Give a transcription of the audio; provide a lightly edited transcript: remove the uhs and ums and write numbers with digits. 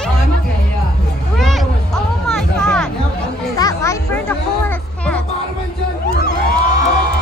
I'm okay, yeah. Where? Oh my god. That light burned a hole in his pants.